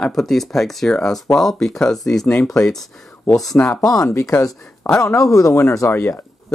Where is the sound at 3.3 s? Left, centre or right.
Left.